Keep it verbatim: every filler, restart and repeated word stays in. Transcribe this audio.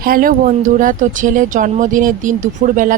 Hello বন্ধুরা, তো ছেলের জন্মদিনের দিন দুপুরবেলা।